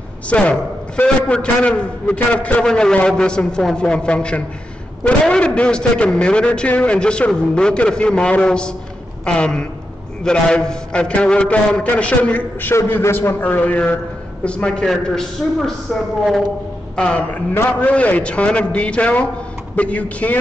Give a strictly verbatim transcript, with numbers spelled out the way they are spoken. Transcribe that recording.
So I feel like we're kind of we're kind of covering a lot of this in form, flow, and function. What I want to do is take a minute or two and just sort of look at a few models um, that I've I've kind of worked on. I kind of showed you showed you this one earlier. This is my character. Super simple, um, not really a ton of detail, but you can.